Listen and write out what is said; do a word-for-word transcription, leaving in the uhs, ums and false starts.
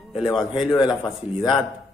El evangelio de la facilidad.